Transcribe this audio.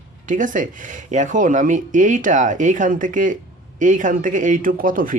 ঠিক আছে? এখন আমি এইটা এইখান থেকে এইটুকু কত ফিট?